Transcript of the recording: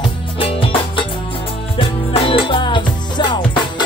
That 95 South.